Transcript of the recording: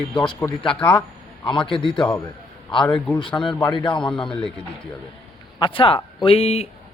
10 কোটি টাকা আমাকে দিতে হবে, আর ওই গুলশানের বাড়িটা আমার নামে লিখে দিতে হবে। আচ্ছা, ওই।